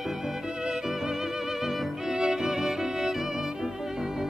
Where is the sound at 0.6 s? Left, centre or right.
Right.